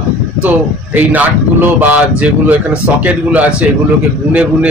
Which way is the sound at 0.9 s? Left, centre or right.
Right.